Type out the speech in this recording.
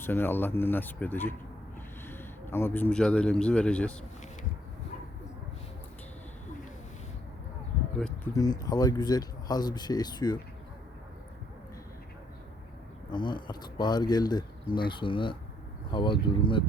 Sene Allah ne nasip edecek. Ama biz mücadelemizi vereceğiz. Evet, bugün hava güzel. Az bir şey esiyor. Ama artık bahar geldi. Bundan sonra hava durumu hep